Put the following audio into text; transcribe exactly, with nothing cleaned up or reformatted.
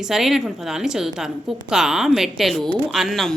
సరైనటువంటి పదాలని చదువుతాను. కుక్క, మెట్టెలు, అన్నం.